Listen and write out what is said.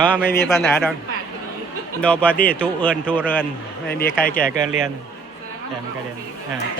อ๋อไม่มีปัญหาดอก Nobody too old to learn ไม่มีใครแก่เกินเรียน แต่มันก็เรียน